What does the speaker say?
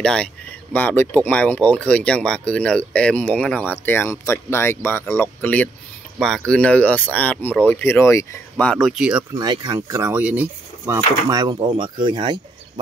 ដែរបាទដូចពុកម៉ែបងប្អូនឃើញអញ្ចឹងបាទគឺនៅអែមហ្មងណាបាទទាំងសាច់ដែកបាទក្លុកក្លៀតបាទគឺនៅស្អាត100%បាទដូចជាផ្នែកខាងក្រោយនេះបាទពុកម៉ែបងប្អូនបាទឃើញហើយ។